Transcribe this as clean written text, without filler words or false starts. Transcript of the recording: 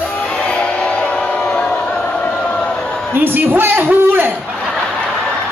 毋是火夫咧。